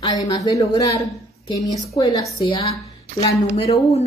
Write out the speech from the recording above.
Además de lograr que mi escuela sea la número 1.